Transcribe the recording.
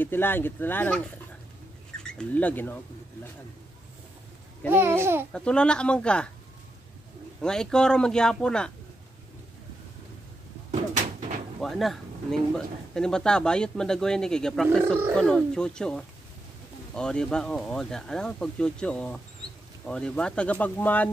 Gitilaan, gitilaan ang ala, Ginoo ko, gitilaan. Kani natulala man ka. Nga ikaw ra magyapon na. Wa na ning kaning bata bayot man dagoy ni kay ga-practice og kuno chucho. Oh, di ba? Oh, da ano pag chucho oh. Oh, di ba? Tagapagman.